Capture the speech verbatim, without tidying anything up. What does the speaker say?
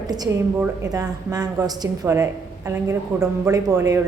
Cut ചെയ്യുമ്പോൾ ഇതാ mangosteen പോലെ അല്ലെങ്കിൽ കുടംപുളി പോലെയുള്ള.